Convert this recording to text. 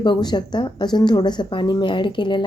बघू शकता, अजून थोडंसं पाणी मी ॲड केलेलं.